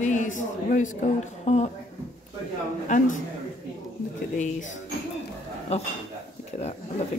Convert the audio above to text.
These rose gold heart, and look at these. Oh, look at that. I love it.